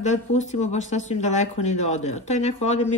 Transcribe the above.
Da je pustimo baš sasvim daleko ni da ode. A taj neko ode, mi